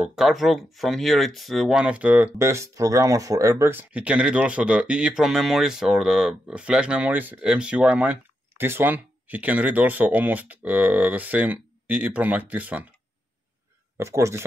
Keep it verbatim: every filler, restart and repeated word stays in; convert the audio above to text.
CarProg from here, it's uh, one of the best programmer for airbags. He can read also the E E PROM memories or the flash memories, M C U I mine. This one, he can read also almost uh, the same E E PROM like this one. Of course, this